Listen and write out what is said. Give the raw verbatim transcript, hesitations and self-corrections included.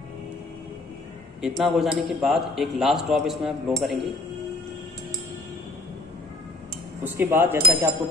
इतना हो जाने के बाद एक लास्ट ड्रॉप इसमें ब्लो करेंगे। उसके बाद जैसा कि आपको